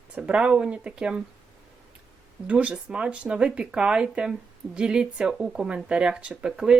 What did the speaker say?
Це брауні таке. Дуже смачно. Випікайте, діліться у коментарях, чи пекли.